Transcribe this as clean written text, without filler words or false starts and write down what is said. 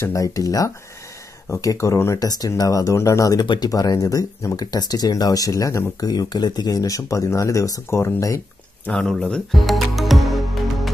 ഉണ്ടായിട്ടില്ല. Okay, corona test ഉണ്ടാവുക, അതുകൊണ്ടാണ് അതിനെപ്പറ്റി പറയുന്നത്. നമുക്ക് ടെസ്റ്റ് ചെയ്യേണ്ട ആവശ്യമില്ല. നമുക്ക് UK എത്തിക്കഴിഞ്ഞ ശേഷം 14 ദിവസം ക്വാറന്റൈൻ ആണുള്ളത്.